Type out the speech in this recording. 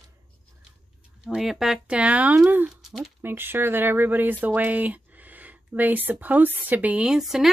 Lay it back down. Make sure that everybody's the way they supposed to be. So now